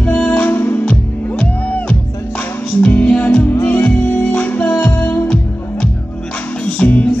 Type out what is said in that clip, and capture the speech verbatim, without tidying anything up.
Pas, je m'y attendais pas. Je me